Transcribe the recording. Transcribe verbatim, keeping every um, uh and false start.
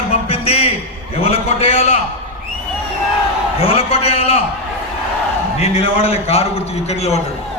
పంపింది ఎవరి కోటేయాలా? ఎవరి కోటేయాలా? నేను నిలబడలే, కారు గుర్తు ఇక్కడ నిలబడ్డాడు.